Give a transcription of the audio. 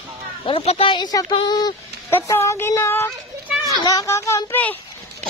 Meron pa tayo isa pang tatawagin na nakakampi.